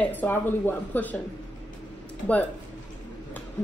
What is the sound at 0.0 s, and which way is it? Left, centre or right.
Speech, centre.